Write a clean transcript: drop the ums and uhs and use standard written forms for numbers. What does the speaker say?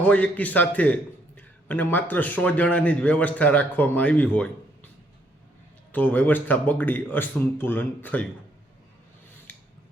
હોય એકી સાથે અને માત્ર 100 જણાની જ વ્યવસ્થા રાખવામાં આવી હોય તો વ્યવસ્થા બગડી, અસંતુલન થયું.